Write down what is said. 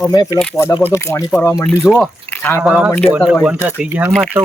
અમે પેલો પોદા પર તો પાણી પડવા માંડ્યું, જુઓ, છાણ પડવા માંડ્યું અત્યારે. બંધ થઈ ગયા આમાં તો.